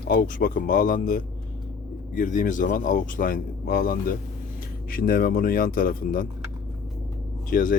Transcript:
AUX bakın bağlandı. Girdiğimiz zaman AUX line bağlandı. Şimdi hemen bunun yan tarafından cihaza.